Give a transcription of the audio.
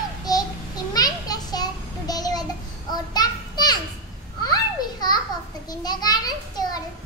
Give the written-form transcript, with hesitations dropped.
I take immense pleasure to deliver the vote of thanks on behalf of the kindergarten students.